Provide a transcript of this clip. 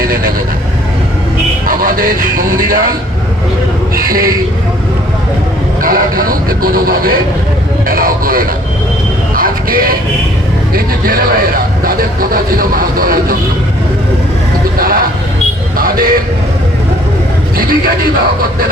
মেনে নেবে না। আমাদের সংবিধান সেই কালাকানুনকে কোনোভাবে এলাও করে না। আজকে এই যে জেলে ভাইয়েরা, তাদের কথা ছিল মাছ ধরার জন্য, কিন্তু তারা তাদের জীবিকা নির্বাহ করতে।